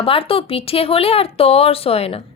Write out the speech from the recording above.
আবার তো পিঠে হলে আর তর সয় না।